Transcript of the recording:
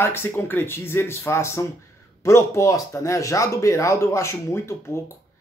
Que se concretize, eles façam proposta, né? Já do Beraldo eu acho muito pouco.